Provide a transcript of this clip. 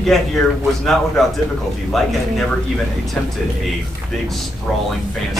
Get here was not without difficulty. Laika had never even attempted a big, sprawling fantasy.